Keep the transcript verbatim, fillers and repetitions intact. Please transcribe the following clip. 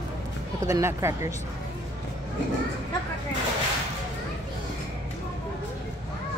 Look at the nutcrackers. Nutcracker.